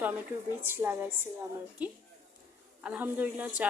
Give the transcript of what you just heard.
টমেটোর বীজ লাগাইছিলাম আর কি। আলহামদুলিল্লাহ।